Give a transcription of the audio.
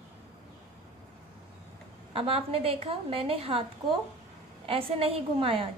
अब आपने देखा मैंने हाथ को ऐसे नहीं घुमाया।